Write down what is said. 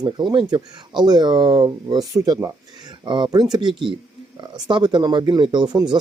Елементів, але суть одна. Принцип який? Ставите на мобільний телефон.